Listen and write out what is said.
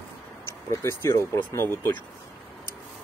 Протестировал просто новую точку.